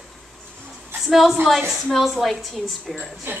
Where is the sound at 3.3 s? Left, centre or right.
Right.